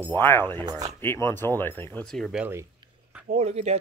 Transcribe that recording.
Wild you are. 8 months old, I think. Let's see your belly. Oh, look at that.